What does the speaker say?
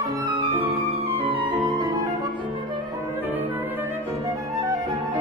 (no speech)